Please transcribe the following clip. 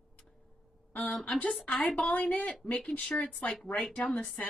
I'm just eyeballing it, making sure it's like right down the center.